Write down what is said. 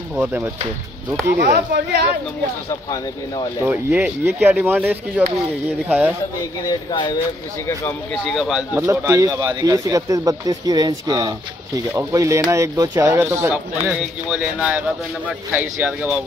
बहुत है बच्चे, रुक ही नहीं रहे। अपने मुंह से सब खाने पीने वाले। तो ये क्या डिमांड है इसकी जो अभी ये दिखाया है? सब एक ही रेट का आए हुए, किसी का कम किसी का फालतू, मतलब 30, 31, 32 की रेंज के हैं। ठीक है, और कोई लेना एक दो चाहेगा तो सब एक जो लेना आएगा तो इनमें 28,000 के भाव।